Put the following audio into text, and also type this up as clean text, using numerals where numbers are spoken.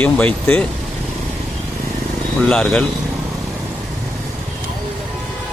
வைத்து உள்ளார்கள்.